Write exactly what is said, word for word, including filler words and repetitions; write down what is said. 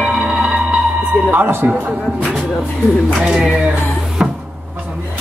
Ahora sí. Eh...